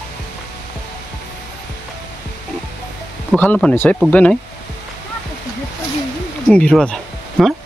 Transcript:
उखाल्नु पर्ने छ है, पुग्दैन है बिरुवा त।